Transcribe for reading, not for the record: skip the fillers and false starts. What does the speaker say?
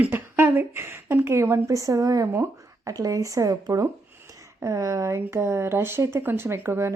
అది దానికి ఏమనిపిస్తుందో ఏమో, అట్లా వేస్తుంది ఎప్పుడు. ఇంకా రష్ అయితే కొంచెం ఎక్కువగానే.